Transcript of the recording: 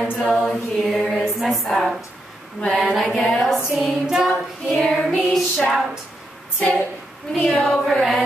Here is my spout. When I get all steamed up, hear me shout. Tip me over and